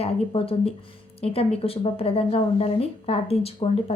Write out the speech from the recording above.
ఆగిపోతుంది. ఇక మీకు శుభప్రదంగా ఉండాలని ప్రార్థించుకోండి.